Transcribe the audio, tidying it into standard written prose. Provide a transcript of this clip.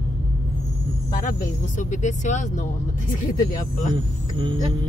Parabéns, você obedeceu às normas. Tá escrito ali a placa.